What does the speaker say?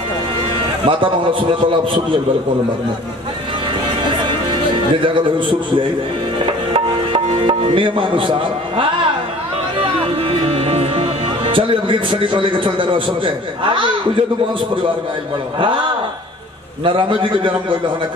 माता बहन सुनत वाला अब सुन गइल बड़ कोनो बात नहीं, जे जागल हो सुत जाई नियमानुसार। चलिए अब गीत संगीत वाले के चलते रहो सबके। तू जदुवंश परिवार में आइल बड़ो न राम जी के जन्म गइल न।